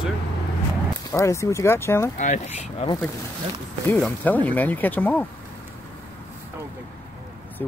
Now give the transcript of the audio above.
All right, let's see what you got, Chandler. I don't think you can catch this. Dude, I'm telling you, man, you catch them all. I don't think. See